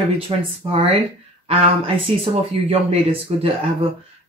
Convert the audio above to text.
Be transparent. I see some of you young ladies could have a